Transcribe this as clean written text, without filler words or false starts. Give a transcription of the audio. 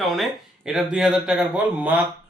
কারণে এটা 2000 টাকার বল মাত্র।